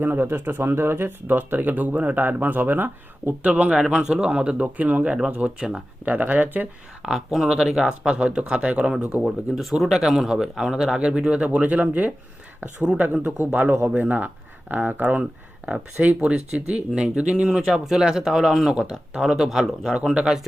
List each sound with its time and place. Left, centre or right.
0.0 s speech: right
3.4 s speech: right
3.8 s speech: centre; by 5.1 s right
5.5 s speech: centre
6.1 s speech: right
7.0 s speech: centre
11.4 s speech: right
13.2 s speech: right; by 20.0 s centre
20.1 s speech: centre